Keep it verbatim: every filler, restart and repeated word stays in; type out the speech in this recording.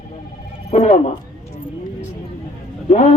Pulwama. यहाँ।